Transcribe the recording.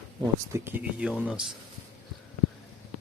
Ось такі є у нас.